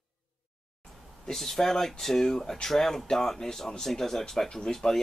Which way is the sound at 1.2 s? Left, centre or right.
Centre.